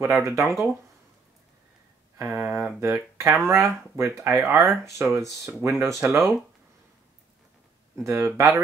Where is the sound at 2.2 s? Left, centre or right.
Right.